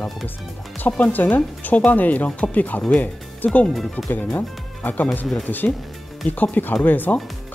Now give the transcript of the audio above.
알아보겠습니다. 첫 번째는 초반에 이런 커피 가루에 뜨거운 물을 붓게 되면 아까 말씀드렸듯이 이 커피 가루에서